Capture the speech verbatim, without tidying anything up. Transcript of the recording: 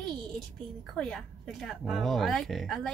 It's Baby Koya. Because uh, I like Oh, okay. I like.